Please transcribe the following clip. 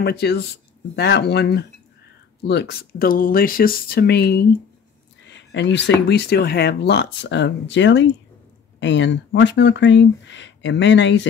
Sandwiches. That one looks delicious to me. And you see we still have lots of jelly and marshmallow cream and mayonnaise.